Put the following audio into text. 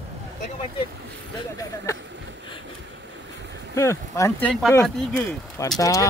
Tengok mancing. Dah. Mancing patah tiga. Patah.